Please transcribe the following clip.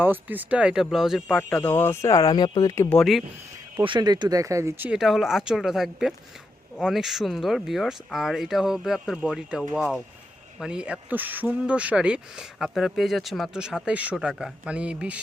Blouse পিসটা, এটা ব্লাউজের পার্টটা দেওয়া আছে। আর আমি আপনাদেরকে বডি পোর্শনটা একটু দেখাই দিচ্ছি। এটা হলো আঁচলটা থাকবে, অনেক সুন্দর ভিউয়ার্স। আর এটা হবে আপনার বডিটা, ওয়াও, মানে এত সুন্দর শাড়ি আপনারা পেয়ে যাচ্ছেন মাত্র 2700 টাকা। মানে